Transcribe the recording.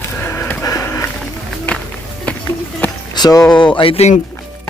So, I think